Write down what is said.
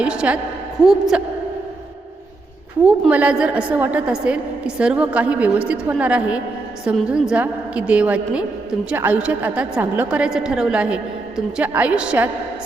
आयुष्यात खूप खूप मला जर असं वाटत असेल की सर्व काही व्यवस्थित होणार आहे, समजून जा की देवाने तुमच्या आयुष्यात आता चांगलं करायचं ठरवलं आहे. तुमच्या आयुष्यात.